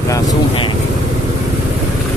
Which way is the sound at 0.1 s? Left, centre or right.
Centre.